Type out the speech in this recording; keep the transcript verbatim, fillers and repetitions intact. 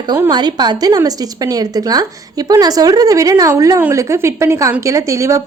மாதிரி பார்த்து நம்ம ஸ்டிச் பண்ணி எடுத்துக்கலாம். இப்போ நான் சொல்கிறத விட நான் உள்ள உங்களுக்கு ஃபிட் பண்ணி காமிக்கல தெளிவாக.